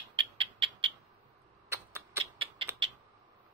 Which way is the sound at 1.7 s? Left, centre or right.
Centre.